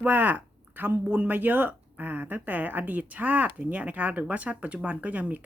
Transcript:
ว่าทำบุญมาเยอะตั้งแต่อดีตชาติอย่างเงี้ยนะคะหรือว่าชาติปัจจุบันก็ยังมี